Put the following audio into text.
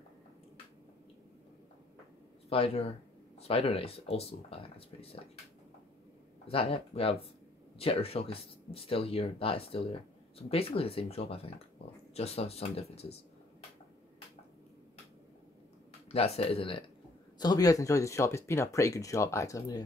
Spider Knight's also back. That's pretty sick. Is that it? We have Jittershock is still here. That is still there. So basically the same shop, I think. Well, just some differences. That's it, isn't it? So I hope you guys enjoyed the shop. It's been a pretty good shop. Actually, I'm gonna